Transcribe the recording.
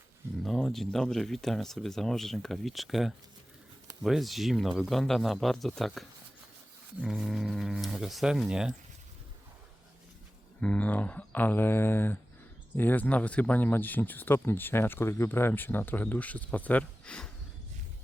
No, dzień dobry, witam. Ja sobie założę rękawiczkę, bo jest zimno. Wygląda na bardzo tak wiosennie. No, ale jest nawet chyba nie ma 10 stopni dzisiaj, aczkolwiek wybrałem się na trochę dłuższy spacer.